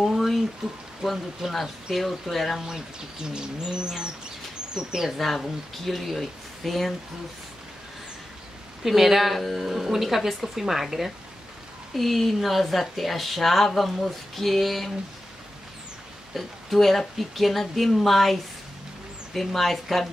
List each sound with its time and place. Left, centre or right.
0.0 s a sound: centre
1.0 s speech: centre
1.5 s speech: centre
3.7 s bird: right
4.7 s speech: centre
5.1 s speech: centre
8.8 s speech: centre
16.3 s speech: centre